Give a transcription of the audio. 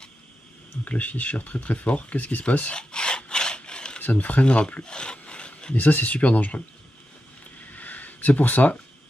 Donc là, je tire très très fort. Qu'est-ce qui se passe? Ça ne freinera plus. Et ça, c'est super dangereux. C'est pour ça.